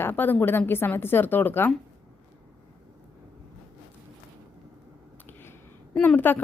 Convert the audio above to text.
അപ്പോൾ അതും കൂടി നമുക്ക് ഈ സമയത്ത് ചേർത്ത് കൊടുക്കാം. നമ്മുടെ തക്കാളി.